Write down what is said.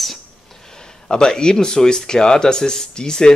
Aber ebenso ist klar, dass es diese